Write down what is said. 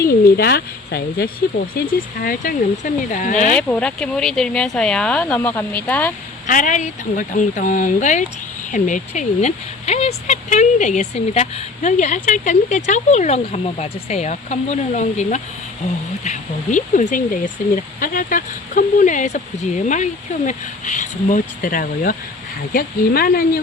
입니다. 사이즈 15cm 살짝 넘습니다. 네, 보라게 물이 들면서요. 넘어갑니다. 알알이 동글동글동글 잘 맺혀있는 알사탕 되겠습니다. 여기 알사탕 밑에 자구 올라온 거 한번 봐주세요. 큰 분을 옮기면 오, 다복이 군생 되겠습니다. 알사탕 큰 분에서 푸짐하게 키우면 아주 멋지더라고요. 가격 2만원이고.